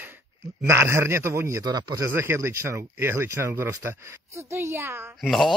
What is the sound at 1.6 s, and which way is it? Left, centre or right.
Speech, right.